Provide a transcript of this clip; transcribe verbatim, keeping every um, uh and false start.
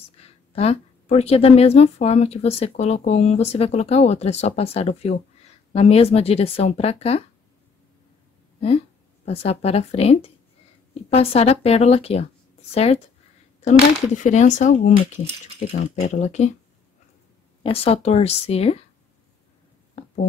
Tá? Porque da mesma forma que você colocou um, você vai colocar outro. É só passar o fio na mesma direção pra cá, né? Passar para frente e passar a pérola aqui, ó, certo? Então, não vai ter diferença alguma aqui. Deixa eu pegar uma pérola aqui. É só torcer a ponta.